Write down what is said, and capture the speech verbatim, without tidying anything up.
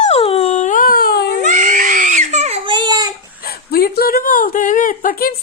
Bıyık. Bıyıklarım oldu, evet. Bakayım.